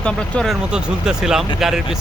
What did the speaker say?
আমরা চোরের মতো ঝুলতেছিলাম গাড়ির।